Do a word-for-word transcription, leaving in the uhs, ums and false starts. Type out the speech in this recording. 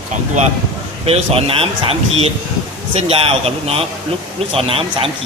สองตัวเป็นลูกศรน้ำสามขีด เส้นยาวกับลูกน้องลูกลูกศรน้ำสามขีด